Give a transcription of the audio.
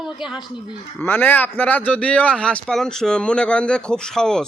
হাঁস নিবি। মানে আপনারা যদিও হাঁস পালন মনে করেন যে খুব সহজ।